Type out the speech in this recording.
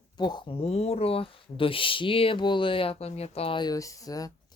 Похмуро, дощі були, я пам'ятаю, ось це.